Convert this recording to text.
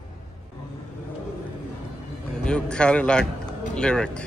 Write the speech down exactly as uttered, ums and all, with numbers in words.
A new Cadillac Lyriq.